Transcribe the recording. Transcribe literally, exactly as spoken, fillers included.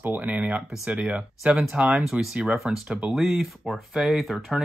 In Antioch Pisidia. Seven times we see reference to belief or faith or turning.